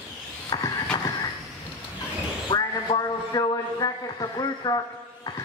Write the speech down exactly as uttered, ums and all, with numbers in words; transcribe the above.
Brandon Bartle still in second, the blue truck.